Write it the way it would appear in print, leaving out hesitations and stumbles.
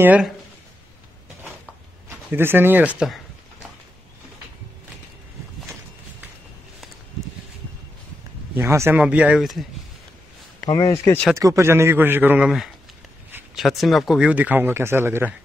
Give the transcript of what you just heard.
यार, इधर से नहीं है रास्ता। यहाँ से हम अभी आए हुए थे। हमें इसके छत के ऊपर जाने की कोशिश करूँगा मैं, छत से मैं आपको व्यू दिखाऊंगा कैसा लग रहा है।